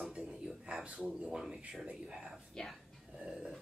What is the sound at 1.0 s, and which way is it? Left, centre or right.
Speech, centre.